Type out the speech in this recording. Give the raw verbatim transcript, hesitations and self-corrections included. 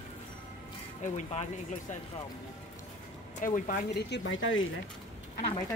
Ê quỳnh pa ni English side from. Ê quỳnh pa như đi chứ bài tây đấy. Anh nào bài tây.